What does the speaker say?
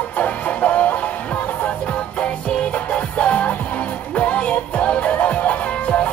Untouchable. 막아서지 못해. 시작됐어. 나의 flow대로.